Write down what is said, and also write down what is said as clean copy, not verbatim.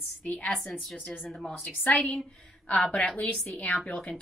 The essence just isn't the most exciting, but at least the ampule can